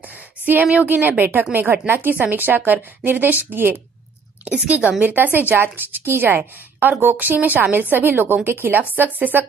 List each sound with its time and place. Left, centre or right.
0.5 s a woman's voice: right
4.6 s a woman's voice: right
5.1 s a woman's voice: right
5.6 s a woman's voice: right